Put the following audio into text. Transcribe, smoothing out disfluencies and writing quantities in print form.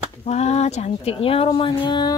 Wah, cantiknya rumahnya.